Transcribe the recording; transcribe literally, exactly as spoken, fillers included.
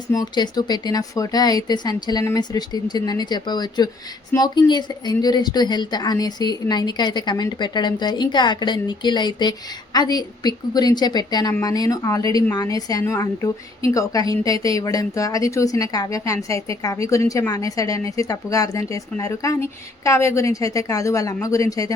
Smoke చేస్తూ పెట్టిన photo అయితే సంచలనమే సృష్టించిందని చెప్పవచ్చు. "Smoking is injurious to health" అనేసి నైనిక అయితే కమెంట్ పెట్టడంతో ఇంకా అక్కడ నిఖిల్ అయితే అది పిక్ గురించే పెట్టానమ్మా, నేను ఆల్రెడీ మానేశాను అంటూ ఇంకా ఒక హింట్ అయితే ఇవ్వడంతో అది చూసిన కావ్య ఫ్యాన్స్ అయితే కావ్య గురించే మానేశాడు అనేసి తప్పుగా అర్థం చేసుకున్నారు. కానీ కావ్య గురించి అయితే కాదు, వాళ్ళ అమ్మ గురించి అయితే.